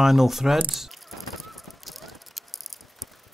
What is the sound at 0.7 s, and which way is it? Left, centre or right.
Honk, centre.